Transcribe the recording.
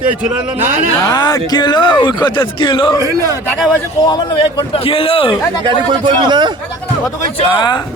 হ্যাঁ, কি হলো? ওই কথা কি হলো? কি হলো? গাড়ি কই করবি না? কত কইছো? হ্যাঁ।